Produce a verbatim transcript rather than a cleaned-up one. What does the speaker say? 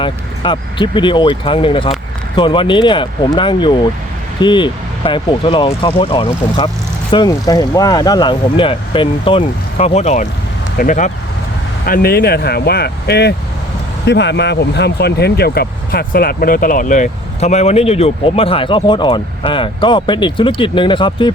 อัพคลิปวิดีโออีกครั้งหนึ่งนะครับ ส่วนวันนี้เนี่ยผมนั่งอยู่ที่แปลงปลูกทดลองข้าวโพดอ่อนของผมครับ ซึ่งจะเห็นว่าด้านหลังผมเนี่ยเป็นต้นข้าวโพดอ่อนเห็นไหมครับ อันนี้เนี่ยถามว่า เอ๊ะ ที่ผ่านมาผมทำคอนเทนต์เกี่ยวกับผักสลัดมาโดยตลอดเลยทำไมวันนี้อยู่ๆผมมาถ่ายข้าวโพดอ่อน อ่า ก็เป็นอีกธุรกิจหนึ่งนะครับที่